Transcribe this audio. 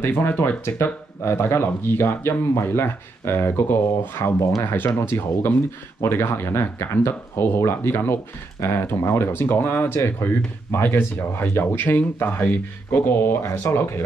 地方咧都係值得大家留意㗎，因為咧嗰個校網咧係相當之好。咁我哋嘅客人咧揀得好好啦，呢間屋同埋我哋頭先講啦，即係佢買嘅時候係有 chain，但係嗰個收樓期。